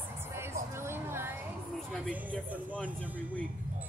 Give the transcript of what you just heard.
Today's really nice. There's going to be different ones every week.